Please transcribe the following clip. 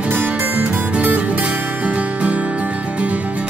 (no speech)